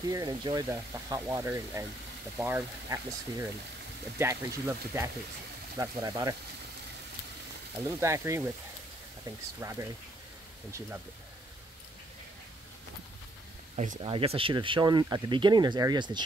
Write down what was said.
Here and enjoy the hot water and the bar atmosphere and the daiquiri. She loves the daiquiris. So that's what I bought her. A little daiquiri with, I think, strawberry, and she loved it. I guess I should have shown at the beginning there's areas that